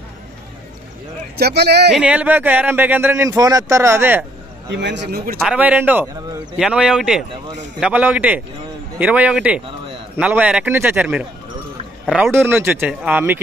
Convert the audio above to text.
చెప్పలే. నేను ಹೇಳ್ಬೇಕು, ಯಾರನ್ ಬೇಕಂದ್ರೆ ನೀನ್ ఫోన్ వస్తారు. అదే ఈ మనిషి నువ్వు కూడా. 62 81 11 21 46. ఎక్కడి నుంచి వచ్చారు మీరు? రౌడూరు నుంచి వచ్చాయి. మీకు.